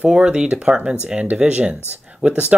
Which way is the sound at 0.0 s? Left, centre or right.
Centre.